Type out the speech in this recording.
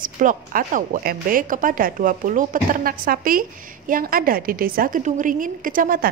Blok atau UMB kepada 20 peternak sapi yang ada di Desa Kedungringin, Kecamatan